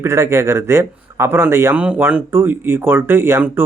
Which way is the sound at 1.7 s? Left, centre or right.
Right.